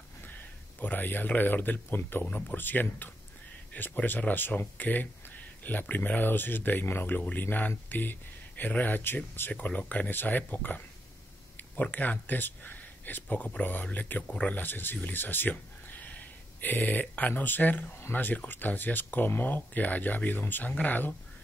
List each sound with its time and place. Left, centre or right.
0.3 s speech: left
2.2 s speech: left
9.5 s speech: left